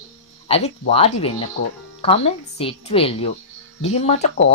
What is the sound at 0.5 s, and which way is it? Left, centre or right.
Speech, centre.